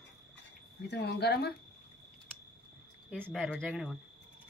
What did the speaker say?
भितर होणु गरम, इस भैर बटे जगणे होण।